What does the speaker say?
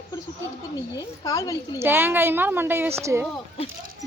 இப்படி சுத்திட்டு இருக்க நீ கால் வலிக்கலையா? தேங்காய் மாதிரி மண்டை வச்சுட்டு.